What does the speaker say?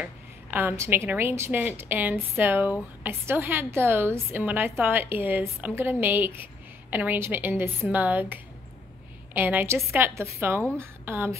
To make an arrangement, and so I still had those, and what I thought is I'm gonna make an arrangement in this mug, and I just got the foam.